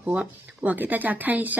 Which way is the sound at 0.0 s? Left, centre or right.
Right.